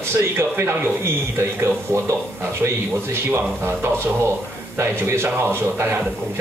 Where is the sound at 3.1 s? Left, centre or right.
Right.